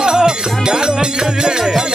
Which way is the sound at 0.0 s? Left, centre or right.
Right.